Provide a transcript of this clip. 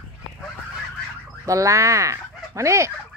ดอลล่าร์มานี่